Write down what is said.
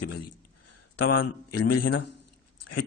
تبقى دي. طبعا الميل هنا. حتة.